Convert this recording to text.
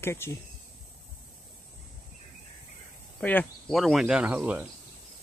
Catch you. But yeah, water went down a whole lot.